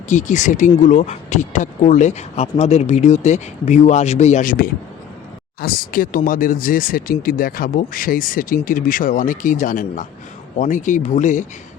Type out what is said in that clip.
কি কি সেটিংগুলো ঠিকঠাক করলে আপনাদের ভিডিওতে ভিউ আসবেই আসবে। আজকে তোমাদের যে সেটিংটি দেখাবো সেই সেটিংটির বিষয় অনেকেই জানেন না, অনেকেই ভুলে।